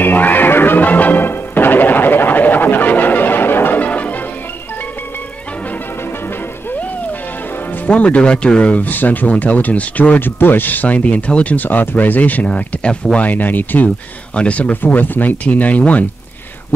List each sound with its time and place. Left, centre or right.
0.0 s music: left
7.8 s speech: centre